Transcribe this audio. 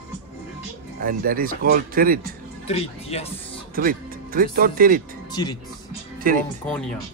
And that is called Tirit. Tirit, yes. Tirit. Tirit or Tirit? Tirit. Tirit. From Konya.